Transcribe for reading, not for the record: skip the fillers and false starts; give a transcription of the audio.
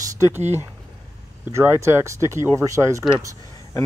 Sticky, the DryTac sticky oversized grips. And